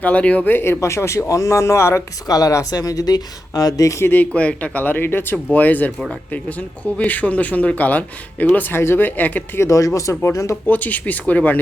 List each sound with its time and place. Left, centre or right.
0.0 s speech: left
0.8 s speech: left
2.2 s speech: left
4.0 s speech: left
4.4 s speech: left
9.6 s speech: left
10.7 s speech: left